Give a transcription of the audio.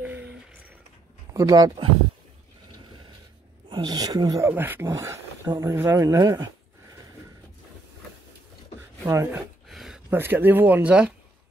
Good lad. There's a screw that left, look. Don't leave that in there. Right, let's get the other ones, eh?